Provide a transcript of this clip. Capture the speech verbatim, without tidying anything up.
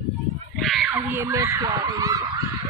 अब ये लेट के आ रही है।